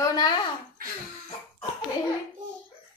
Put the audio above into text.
అవునా?